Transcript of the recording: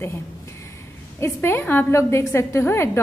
हैं। इस पे आप लोग देख सकते हो एक।